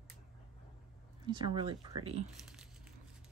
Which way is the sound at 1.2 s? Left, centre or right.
Centre.